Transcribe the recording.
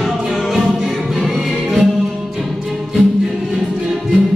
Our only widow.